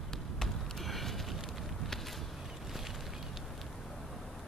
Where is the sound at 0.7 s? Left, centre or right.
Centre.